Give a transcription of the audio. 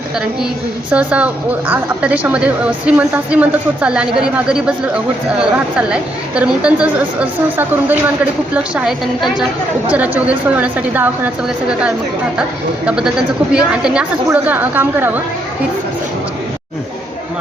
कारण की सहसा आपल्या देशामध्ये श्रीमंत हा श्रीमंतच होत चालला आणि गरीब हा गरीबच होत राहत चालला आहे. तर मग त्यांचं सहसा करून गरिबांकडे खूप लक्ष आहे. त्यांनी त्यांच्या उपचाराची वगैरे सोय होण्यासाठी दवाखान्याचं वगैरे सगळं काय मग पाहतात. त्याबद्दल त्यांचं खूप हे आणि त्यांनी असंच पुढं काम करावं हीच.